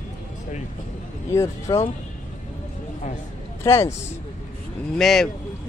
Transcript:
Salut. You're from? France. France. Mais.